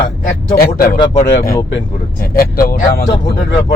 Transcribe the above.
একটা ভোটের ব্যাপারে আমি ওপেন করেছি। একটা ভোট। একটা ভোটের ব্যাপারে।